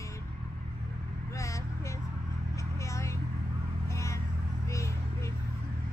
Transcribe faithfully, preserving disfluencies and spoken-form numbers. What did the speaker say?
With his healing and re- re-